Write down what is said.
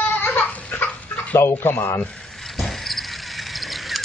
Oh, come on.